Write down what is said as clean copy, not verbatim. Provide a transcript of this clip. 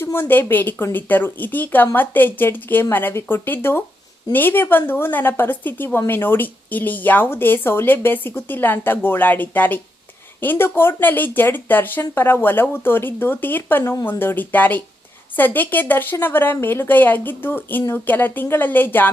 ಮುಂದೆ ಬೇಡಿಕೊಂಡಿದ್ದರು. ಇದೀಗ ಮತ್ತೆ ಜಡ್ಜ್ಗೆ ಮನವಿ ಕೊಟ್ಟಿದ್ದು, ನೀವೇ ಬಂದು ನನ್ನ ಪರಿಸ್ಥಿತಿ ಒಮ್ಮೆ ನೋಡಿ, ಇಲ್ಲಿ ಯಾವುದೇ ಸೌಲಭ್ಯ ಸಿಗುತ್ತಿಲ್ಲ ಅಂತ ಗೋಳಾಡಿದ್ದಾರೆ. ಇಂದು ಕೋರ್ಟ್ನಲ್ಲಿ ಜಡ್ಜ್ ದರ್ಶನ್ ಪರ ಒಲವು ತೋರಿದ್ದು ತೀರ್ಪನ್ನು ಮುಂದೂಡಿದ್ದಾರೆ. ಸದ್ಯಕ್ಕೆ ದರ್ಶನ್ ಅವರ ಮೇಲುಗೈಯಾಗಿದ್ದು, ಇನ್ನು ಕೆಲ ತಿಂಗಳಲ್ಲೇ ಜಾಮೀನು.